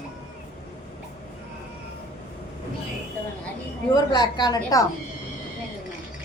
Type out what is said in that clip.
Pure black ആണ് കേട്ടോ.